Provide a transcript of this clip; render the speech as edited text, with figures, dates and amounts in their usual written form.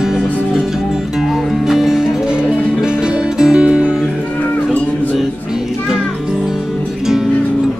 Come let me love you.